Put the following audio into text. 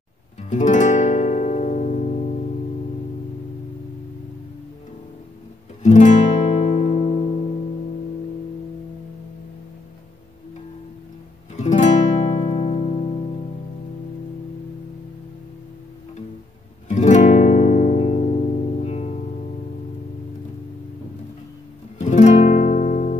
(no speech)